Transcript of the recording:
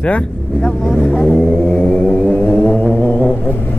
Да? Голодная.